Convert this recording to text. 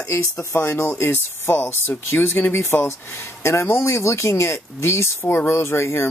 Ace the final is false, so Q is going to be false. And I'm only looking at these four rows right here.